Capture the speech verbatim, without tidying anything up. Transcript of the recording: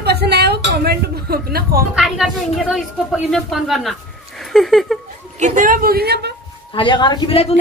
पसंद आया वो कमेंट ना। कारीगर से तो इसको इन्हें फोन करना। कितने में बुकिंग है? थालियाँ कहाँ रखी? तूने?